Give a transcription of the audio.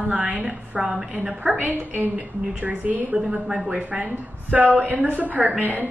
Online from an apartment in New Jersey, living with my boyfriend. So in this apartment,